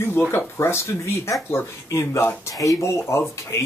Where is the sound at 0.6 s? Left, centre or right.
Left.